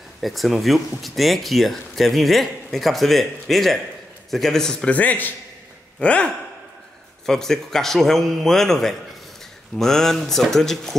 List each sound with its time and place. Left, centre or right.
0.2 s speech: centre
4.9 s a man's voice: left; by 11.0 s centre